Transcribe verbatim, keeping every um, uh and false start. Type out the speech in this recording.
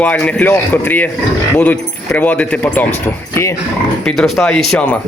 Льох, котрі будуть приводити потомство. І підростає сьома.